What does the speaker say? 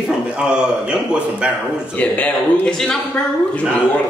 From Young Boy's from Baton Rouge. Though. Yeah, Baton Rouge. Is he not from Baton Rouge? He's from New Orleans.